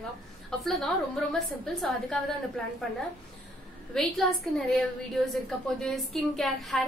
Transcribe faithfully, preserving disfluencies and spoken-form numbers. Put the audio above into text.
அவ்வளோதான், ரொம்ப ரொம்ப சிம்பிள். ஸோ அதுக்காக தான் அந்த பிளான் பண்ணேன். வெயிட் லாஸ்க்கு நிறைய வீடியோஸ் இருக்க போது, skin care, hair.